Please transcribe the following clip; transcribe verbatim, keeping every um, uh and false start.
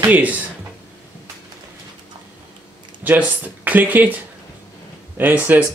Please just click it and it says.